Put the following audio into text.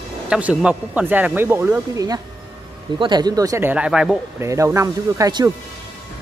Trong xưởng mộc cũng còn ra được mấy bộ nữa quý vị nhé. Thì có thể chúng tôi sẽ để lại vài bộ để đầu năm chúng tôi khai trương.